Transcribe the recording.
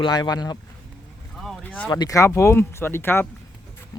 รายวันครับ สวัสดีครับผม สวัสดีครับ